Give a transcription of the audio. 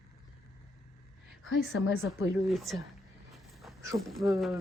Хай саме запилюється, щоб.